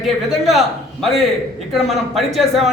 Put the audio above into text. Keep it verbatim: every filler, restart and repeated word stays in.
విధంగా మరి ఇక్కడ మనం పనిచేసామంటే.